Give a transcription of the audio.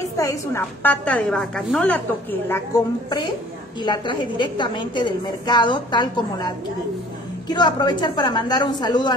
Esta es una pata de vaca, no la toqué, la compré y la traje directamente del mercado tal como la adquirí. Quiero aprovechar para mandar un saludo a